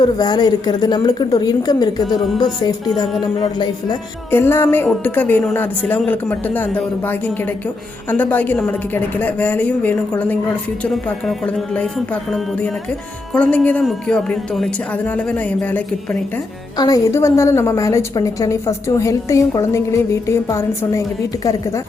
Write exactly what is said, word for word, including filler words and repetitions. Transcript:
ஒரு வேலை இருக்கிறது, நம்மளுக்குன்ட்டு ஒரு இன்கம் இருக்கிறது ரொம்ப சேஃப்டி தாங்க நம்மளோட லைஃப்பில். எல்லாமே ஒட்டுக்கா வேணும்னா அது சிலவங்களுக்கு மட்டும்தான் அந்த ஒரு பாக்கியம் கிடைக்கும். அந்த பாக்கியம் நம்மளுக்கு கிடைக்கல. வேலையும் வேணும், குழந்தைங்களோட ஃப்யூச்சரும் பார்க்கணும், குழந்தைங்களோட லைஃபும் பார்க்கணும் போது எனக்கு குழந்தைங்க தான் முக்கியம் அப்படின்னு தோணுச்சு. அதனாலவே நான் என் வேலையை குவிட் பண்ணிட்டேன். ஆனால் எது வந்தாலும் நம்ம மேனேஜ் பண்ணிக்கலாம், நீ ஃபஸ்ட்டு உன் ஹெல்த்தையும் குழந்தைங்களையும் வீட்டையும் பாருன்னு சொன்ன எங்கள் வீட்டுக்காருக்கு தான்.